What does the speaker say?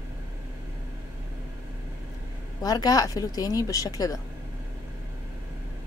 وهرجع اقفله تاني بالشكل ده.